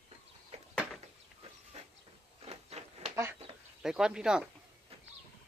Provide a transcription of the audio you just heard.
ไปก่อนพี่น้อง